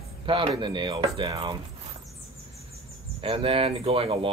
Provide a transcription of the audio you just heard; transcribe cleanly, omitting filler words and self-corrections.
Pounding the nails down, and then going along.